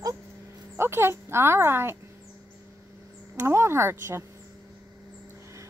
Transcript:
Oh, okay. All right. I won't hurt you.